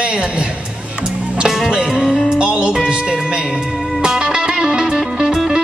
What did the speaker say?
Band. We play all over the state of Maine.